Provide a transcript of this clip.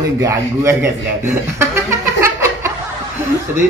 Ini ganggu ya guys kan. Jadi.